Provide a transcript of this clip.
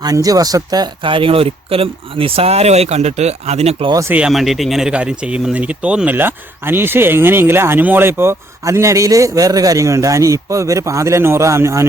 5 വർഷത്തെ കാര്യങ്ങൾ ഒരിക്കലും നിസ്സാരമായി കണ്ടിട്ട് അതിനെ ക്ലോസ് ചെയ്യാൻ വേണ്ടിയിട്ട് ഇങ്ങനെ ഒരു കാര്യം ചെയ്യുമെന്ന് എനിക്ക് തോന്നുന്നില്ല. അനീഷ് എങ്ങനെയെങ്കിലും അനുമോളെ ഇപ്പോൾ അതിനിടയിൽ വേറൊരു കാര്യങ്ങളുണ്ട്. ഇപ്പോൾ ഇവർ ആദില നൂറ.